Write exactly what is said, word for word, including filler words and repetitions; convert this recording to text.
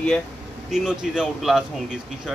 है, तीनों चीज़ें आउट ग्लास होंगी इसकी शर्ट।